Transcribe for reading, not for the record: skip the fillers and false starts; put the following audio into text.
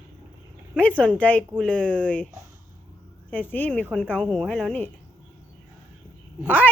ไม่สนใจกูเลย ใช่สิมีคนเกาหูให้แล้วนี่